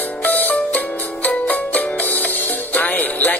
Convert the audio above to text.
I like.